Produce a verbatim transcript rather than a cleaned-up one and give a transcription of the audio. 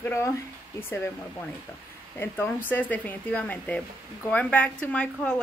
Y se ve muy bonito. Entonces, definitivamente, going back to my color.